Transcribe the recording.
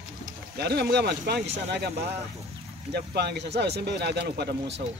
Ate namugamba nti pangisa, n'agamba, "Ah, nja kupangisa." Saawa esembeyo n'agaana okukwata mu nsawo.